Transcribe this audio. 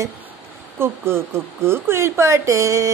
குக்கு குக்கு குயில் பாட்டு.